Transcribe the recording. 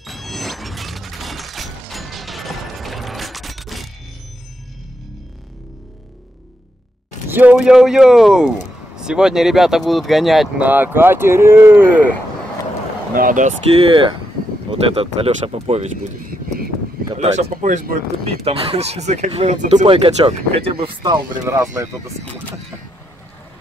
Йоу-йоу-йоу! Сегодня ребята будут гонять на катере, на доске. Вот этот Алеша Попович будет катать. Алеша Попович будет тупить там, сейчас как бы он Тупой качок. Хотя бы встал, блин, раз на эту доску.